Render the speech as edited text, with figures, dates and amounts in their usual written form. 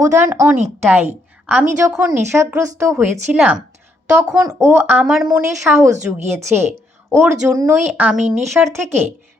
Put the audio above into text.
অবদান অনেকটাই। আমি যখন নেশাগ্রস্ত হয়েছিলাম তখন ও আমার মনে সাহস জুগিয়েছে। ওর জন্যই আমি নেশার থেকে।